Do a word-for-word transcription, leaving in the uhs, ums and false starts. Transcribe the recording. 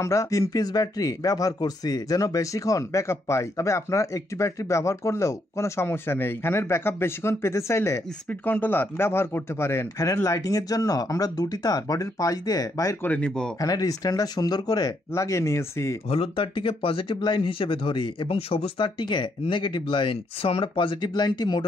আমরা তিন piece battery ব্যবহার করছি যেন বেশিক্ষণ ব্যাকআপ পাই। তবে আপনারা একটি ব্যাটারি ব্যবহার করলেও কোনো সমস্যা নেই। ফ্যানের ব্যাকআপ বেশিক্ষণ পেতে চাইলে স্পিড কন্ট্রোলার ব্যবহার করতে পারেন। ফ্যানের লাইটিং এর জন্য আমরা দুটি তার বডির পাশ দিয়ে বাইর করে নিব। ফ্যানের স্ট্যান্ডটা সুন্দর করে লাগিয়ে নিয়েছি। হলুদ তারটিকে পজিটিভ লাইন হিসেবে ধরি এবং সবুজ তারটিকে negative line. So আমরা পজিটিভ লাইনটি মোটর।